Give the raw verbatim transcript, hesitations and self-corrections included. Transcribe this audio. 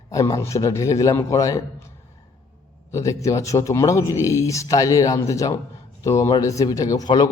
আমি মাংসটা ঢেলে দিলাম কড়াইয়ে। তো দেখতে পাচ্ছ, তোমরাও যদি এই স্টাইলে রাঁধতে চাও তো আমার রেসিপিটাকে ফলো।